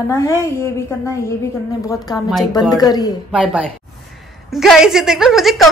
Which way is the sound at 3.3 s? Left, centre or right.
Centre.